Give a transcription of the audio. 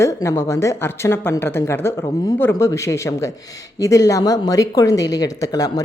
நம்ம வந்து அர்ச்சனை பண்ணுறதுங்கிறது ரொம்ப ரொம்ப விசேஷங்க. இது இல்லாமல் மறிக்குழந்தையில எடுத்துக்கலாம்.